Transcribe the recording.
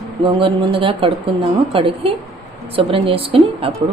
గోంగూరను ముందుగా కడుక్కుందాము. కడిగి శుభ్రం చేసుకుని అప్పుడు